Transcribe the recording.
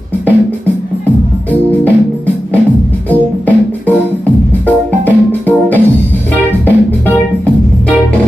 (no speech)